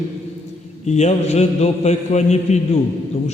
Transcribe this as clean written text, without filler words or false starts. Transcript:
І я вже до пекла не піду, тому.